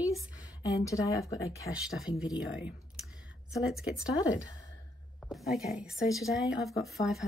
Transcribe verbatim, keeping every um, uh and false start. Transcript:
And today I've got a cash stuffing video. So let's get started. Okay, so today I've got five hundred.